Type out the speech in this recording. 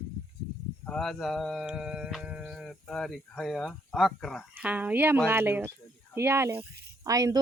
आज तारीख आहे 11. हा, या मग. 5 आल्यावर. दिवसांनी. या आल्यावर आई.